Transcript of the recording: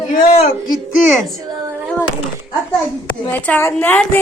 Yok gitti. Şuralara bakın. Hatta gitti. Metehan nerede?